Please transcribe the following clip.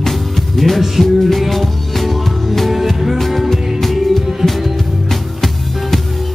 Yes, you're the only one who ever made me care.